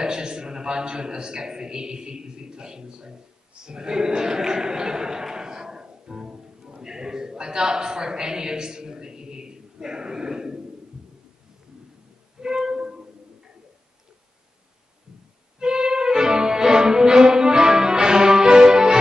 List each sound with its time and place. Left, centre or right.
0.0 s a man's voice: right
12.4 s music: right
15.6 s music: right